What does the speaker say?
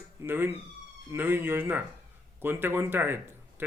नवीन नवीन योजना कोणत्या कोणत्या आहेत? त्या.